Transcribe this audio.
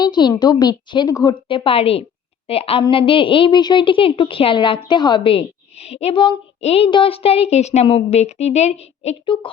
কিন্তু বিচ্ছেদ ঘটতে পারে। তাই আপনাদের এই বিষয়টিকে একটু খেয়াল রাখতে হবে এবং এই 10 তারিখ এস নামক ব্যক্তিদের একটু।